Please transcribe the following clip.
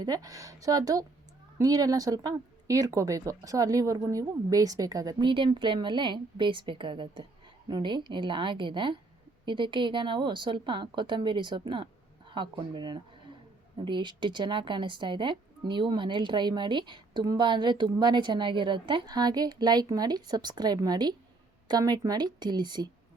ಇದೆ. ಸೊ ಅದು ನೀರೆಲ್ಲ ಸ್ವಲ್ಪ ಹೀರ್ಕೋಬೇಕು. ಸೊ ಅಲ್ಲಿವರೆಗೂ ನೀವು ಬೇಯಿಸಬೇಕಾಗತ್ತೆ. ಮೀಡಿಯಮ್ ಫ್ಲೇಮಲ್ಲೇ ಬೇಯಿಸಬೇಕಾಗತ್ತೆ. ನೋಡಿ, ಎಲ್ಲ ಆಗಿದೆ. ಇದಕ್ಕೆ ಈಗ ನಾವು ಸ್ವಲ್ಪ ಕೊತ್ತಂಬರಿ ಸೊಪ್ಪನ್ನ ಹಾಕ್ಕೊಂಡ್ಬಿಡೋಣ. ನೋಡಿ, ಎಷ್ಟು ಚೆನ್ನಾಗಿ ಕಾಣಿಸ್ತಾ ಇದೆ. ನೀವು ಮನೇಲಿ ಟ್ರೈ ಮಾಡಿ, ತುಂಬ ಅಂದರೆ ತುಂಬಾ ಚೆನ್ನಾಗಿರುತ್ತೆ. ಹಾಗೆ ಲೈಕ್ ಮಾಡಿ, ಸಬ್ಸ್ಕ್ರೈಬ್ ಮಾಡಿ, ಕಮೆಂಟ್ ಮಾಡಿ ತಿಳಿಸಿ.